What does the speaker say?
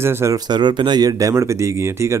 Server पे ना ये डायमंड पे दी गई है, ठीक है।